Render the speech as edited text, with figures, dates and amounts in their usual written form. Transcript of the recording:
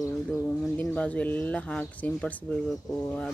ಇದು ಮುಂದಿನ ಬಾಜು ಎಲ್ಲ ಹಾಕಿ ಸಿಂಪಡಿಸ್ಬಿಡ್ಬೇಕು.